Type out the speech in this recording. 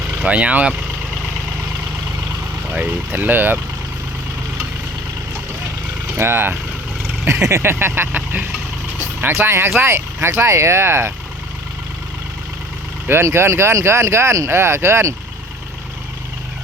ถอยยาวครับ ถอยเทรลเลอร์ครับ หักซ้าย หักซ้าย หักซ้าย เออ เกิน เกิน เกิน เกิน เกิน เออ เกิน